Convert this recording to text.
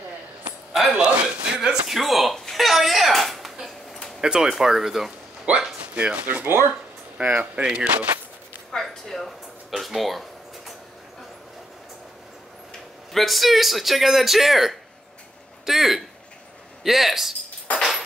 I love it, dude. That's cool. Hell yeah. It's only part of it, though. What? Yeah. There's more? Yeah, it ain't here, though. Part 2. There's more. But seriously, check out that chair. Dude. Yes.